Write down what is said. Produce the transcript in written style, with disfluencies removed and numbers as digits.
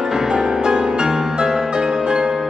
(no speech)